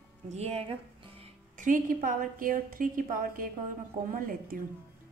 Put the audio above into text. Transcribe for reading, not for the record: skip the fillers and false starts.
ये आएगा। 3 की पावर के और 3 की पावर के को अगर मैं कॉमन लेती हूँ।